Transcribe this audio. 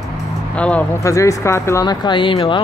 Olha lá, vamos fazer o escape lá na KM lá.